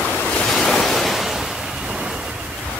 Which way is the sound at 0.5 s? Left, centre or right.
Centre.